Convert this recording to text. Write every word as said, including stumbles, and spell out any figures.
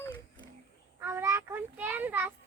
আমরা এখন ট্রেন রাস্তা।